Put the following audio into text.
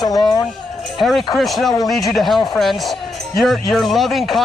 Alone. Hare Krishna will lead you to hell, friends. Your loving